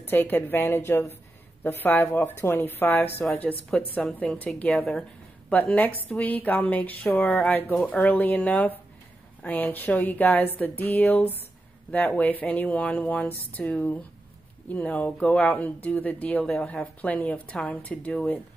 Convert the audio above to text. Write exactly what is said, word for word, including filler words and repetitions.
Take advantage of the five off twenty-five, so I just put something together. But next week, I'll make sure I go early enough and show you guys the deals. That way, if anyone wants to, you know, go out and do the deal, they'll have plenty of time to do it.